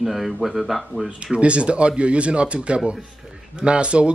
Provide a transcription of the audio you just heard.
Know whether that was true. This is the audio using optical cable. Now, so we're